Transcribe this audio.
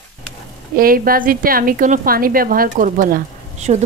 এই বাজিতে আমি কোনো পানি ব্যবহার করব না, শুধু।